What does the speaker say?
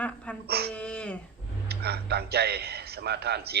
Bhante. ตั้งใจสมาทานศี